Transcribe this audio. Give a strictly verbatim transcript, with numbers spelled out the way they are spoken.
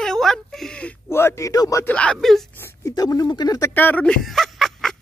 Hewan. Wadidaw, mantul habis. Kita menemukan harta karun.